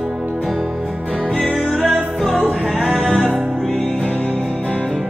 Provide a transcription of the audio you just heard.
Beautiful half-breed.